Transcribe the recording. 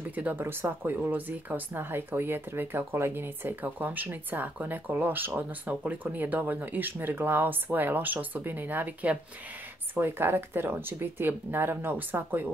Biti dobar u svakoj ulozi, i kao snaha, i kao jetrve, i kao koleginica, i kao komšinica. Ako je neko loš, odnosno ukoliko nije dovoljno išmirglao svoje loše osobine i navike, svoj karakter, on će biti naravno u svakoj